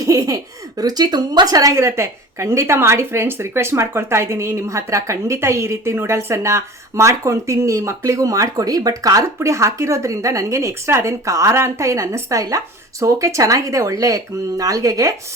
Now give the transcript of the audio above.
ರುಚಿ ತುಂಬ ಚೆನ್ನಾಗಿರುತ್ತೆ. ಖಂಡಿತ ಮಾಡಿ ಫ್ರೆಂಡ್ಸ್, ರಿಕ್ವೆಸ್ಟ್ ಮಾಡ್ಕೊಳ್ತಾ ಇದ್ದೀನಿ ನಿಮ್ಮ ಹತ್ರ. ಖಂಡಿತ ಈ ರೀತಿ ನೂಡಲ್ಸನ್ನು ಮಾಡ್ಕೊಂಡು ತಿನ್ನಿ, ಮಕ್ಕಳಿಗೂ ಮಾಡಿಕೊಡಿ. ಬಟ್ ಖಾರದ ಪುಡಿ ಹಾಕಿರೋದ್ರಿಂದ ನನಗೇನು ಎಕ್ಸ್ಟ್ರಾ ಅದೇನು ಖಾರ ಅಂತ ಏನು ಅನ್ನಿಸ್ತಾ ಇಲ್ಲ. ಸೊ ಓಕೆ, ಚೆನ್ನಾಗಿದೆ, ಒಳ್ಳೆ ನಾಲ್ಗೆಗೆ.